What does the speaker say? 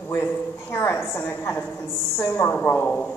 With parents in a kind of consumer role.